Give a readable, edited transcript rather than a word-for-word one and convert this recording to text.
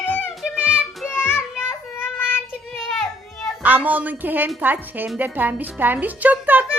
Benimkini hep beğenmiyorsun hemen çizmiyorsun. Ama onunki hem taç hem de pembiş pembiş çok tatlı.